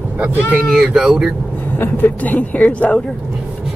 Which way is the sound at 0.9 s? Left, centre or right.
Centre.